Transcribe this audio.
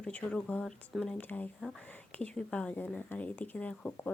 ছোট ঘর মানে জায়গা কিছুই পাওয়া যায় না। আর এদিকে দেখো।